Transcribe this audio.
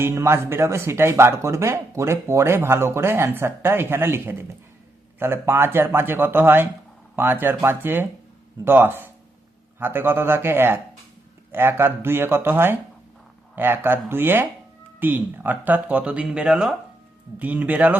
দিন মাস বেরোবে সেটাই বার করবে, করে পরে ভালো করে অ্যান্সারটা এখানে লিখে দেবে। তাহলে 5 আর 5-এ কত হয়? 5 আর 5-এ 10, হাতে কত থাকে? 1, 1 আর 2-এ কত হয়? 1 আর 2-এ 3, অর্থাৎ কতদিন বেরালো? দিন বেরালো।